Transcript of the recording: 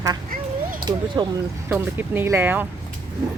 ค่ะ คุณผู้ชมชมไปคลิปนี้แล้ว